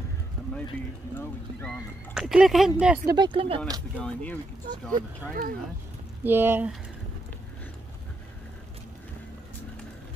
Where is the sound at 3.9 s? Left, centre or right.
Centre.